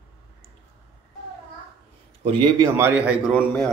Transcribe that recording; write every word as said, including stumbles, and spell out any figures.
और ये भी हमारे हाईग्रोन में।